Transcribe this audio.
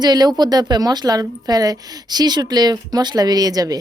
হইলে উপর দিয়ে মশলার ফেরে শীষ উঠলে মশলা বেরিয়ে যাবে।